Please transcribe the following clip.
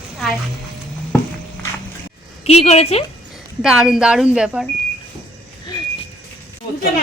আয়। কি করেছে? দারুণ দারুণ ব্যাপার।